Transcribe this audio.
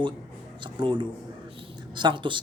Saklolo. Sanctus.